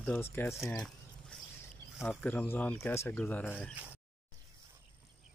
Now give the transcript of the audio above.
दोस्त कैसे हैं? आपका रमज़ान कैसे गुजारा है?